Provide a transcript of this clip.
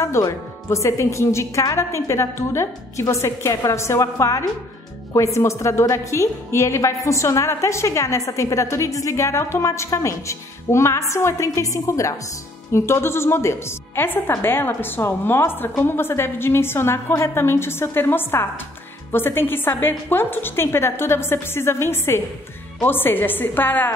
Você tem que indicar a temperatura que você quer para o seu aquário com esse mostrador aqui e ele vai funcionar até chegar nessa temperatura e desligar automaticamente. O máximo é 35 graus em todos os modelos. Essa tabela, pessoal, mostra como você deve dimensionar corretamente o seu termostato. Você tem que saber quanto de temperatura você precisa vencer. Ou seja, para